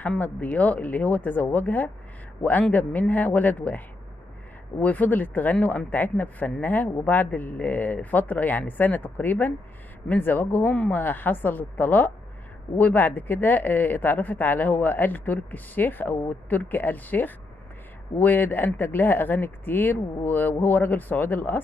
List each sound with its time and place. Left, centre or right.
0.2 s speech: left